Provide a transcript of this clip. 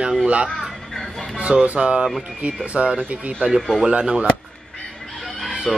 Lock. So sa nakikita nyo po, wala nang lock. So